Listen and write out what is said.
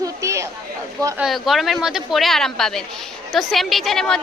সুতি, গরমের মধ্যে পরে আরাম পাবেন। তো সেম ডিজাইনের মধ্যে।